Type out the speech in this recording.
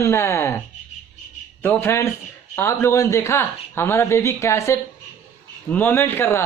तो फ्रेंड्स, आप लोगों ने देखा हमारा बेबी कैसे मोमेंट कर रहा।